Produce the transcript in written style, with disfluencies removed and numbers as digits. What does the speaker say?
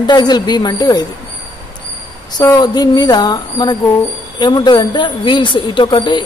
పెంటాక్సిల్ beam అంటే ఇది. So దీని మీద మనకు ఏముంటుందంటే వీల్స్ ఇటొకటి